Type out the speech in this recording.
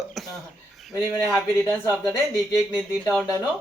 Many many happy returns of the day. నీ cake నేను తింటా ఉంటాను.